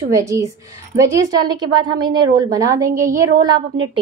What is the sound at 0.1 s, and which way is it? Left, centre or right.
A woman's voice, centre.